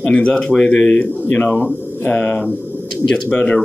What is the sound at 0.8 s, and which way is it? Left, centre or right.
Speech, left.